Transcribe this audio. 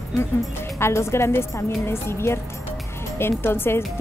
A los grandes también les divierte. Entonces.